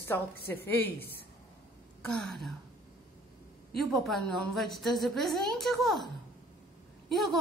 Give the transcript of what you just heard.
Salto que você fez? Cara, e o Papai Noel não vai te trazer presente agora? E agora?